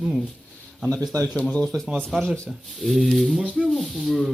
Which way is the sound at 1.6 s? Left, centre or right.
Centre.